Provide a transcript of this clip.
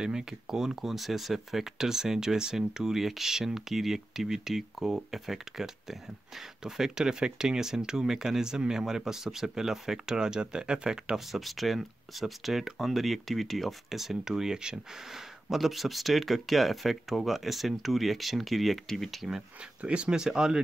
में कि कौन कौन से ऐसे फैक्टर्स हैं जो SN2 reaction की रिएक्टिविटी को अफेक्ट करते हैं। तो factor affecting SN2 mechanism में हमारे पास सबसे पहला फैक्टर आ जाता है effect of substrate on the reactivity of SN2 reaction। मतलब सबस्ट्रेट का क्या इफेक्ट होगा SN2 reaction की रिएक्टिविटी में। तो इसमें से ऑलरेडी।